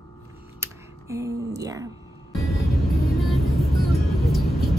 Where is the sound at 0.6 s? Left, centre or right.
Centre.